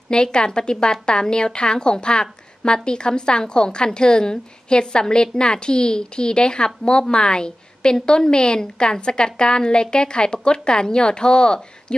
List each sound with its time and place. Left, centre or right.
0.1 s a woman's voice: left